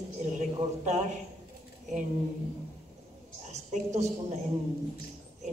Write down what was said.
El recortar en aspectos, en